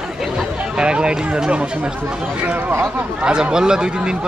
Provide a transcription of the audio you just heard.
Paragliding गर्ने मौसम यस्तो छ। आज बल्ल 2-3 दिन।